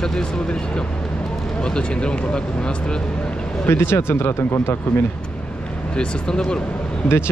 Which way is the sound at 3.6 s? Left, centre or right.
Left.